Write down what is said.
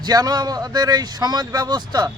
যেন আমাদের এই সমাজ ব্যবস্থা।